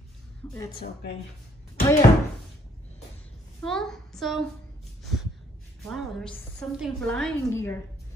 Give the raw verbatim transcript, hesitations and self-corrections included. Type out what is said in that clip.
It's okay. Oh yeah. Well, so wow, there's something flying here.